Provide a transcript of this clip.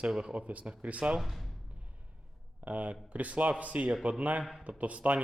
Красивих офісних крісел. Крісла всі як одне, тобто в стані.